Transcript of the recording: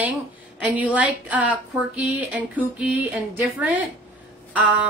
And you like quirky and kooky and different,